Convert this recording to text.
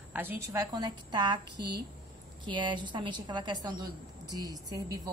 A gente vai conectar aqui, que é justamente aquela questão de ser.